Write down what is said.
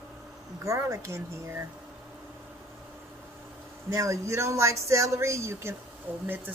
Garlic in here. Now, if you don't like celery, you can omit the